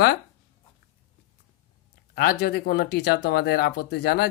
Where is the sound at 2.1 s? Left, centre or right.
Left.